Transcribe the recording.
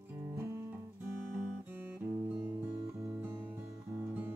(no speech)